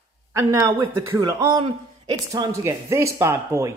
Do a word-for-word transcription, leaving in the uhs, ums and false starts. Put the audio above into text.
And now with the cooler on, it's time to get this bad boy.